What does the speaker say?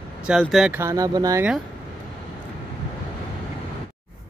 चलते हैं, खाना बनाएंगे।